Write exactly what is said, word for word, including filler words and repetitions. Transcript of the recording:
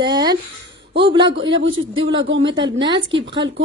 وبلا الا بغيتو تديو la gourmette البنات كيبقى لكم.